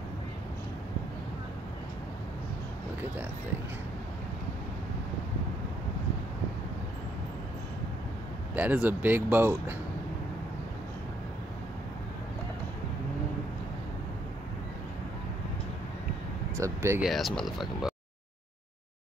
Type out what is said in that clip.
Look at that thing. That is a big boat. It's a big ass motherfucking boat.